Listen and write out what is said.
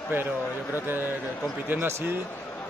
Pero yo creo que compitiendo así,